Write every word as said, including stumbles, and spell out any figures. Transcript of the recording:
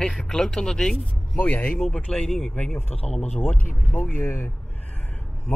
Geen gekloot aan dat ding. Mooie hemelbekleding. Ik weet niet of dat allemaal zo hoort. Die mooie...